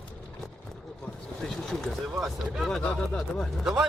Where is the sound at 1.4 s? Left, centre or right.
Centre.